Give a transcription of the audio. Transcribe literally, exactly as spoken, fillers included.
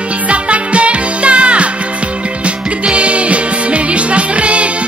Za taktem takt, gdy zmylisz raz rytm.